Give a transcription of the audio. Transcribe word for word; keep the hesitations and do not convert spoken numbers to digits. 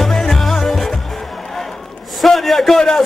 Sonia Corazón.